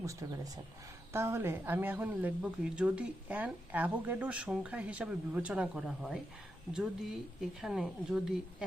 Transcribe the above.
বুঝতে পেরেছেন। তাহলে আমি এখন লিখব কি, যদি এন অ্যাভোগাড্রোর সংখ্যা হিসাবে বিবেচনা করা হয়, যদি এখানে যদি